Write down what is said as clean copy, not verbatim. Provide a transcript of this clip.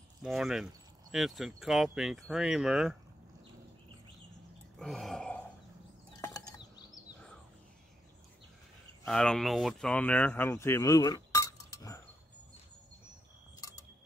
Morning instant coffee and creamer. I don't know what's on there. I don't see it moving.